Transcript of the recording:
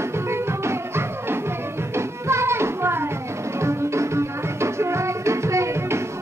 Gotta get your eyes between.